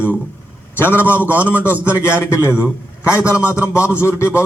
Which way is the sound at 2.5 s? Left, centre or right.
Centre.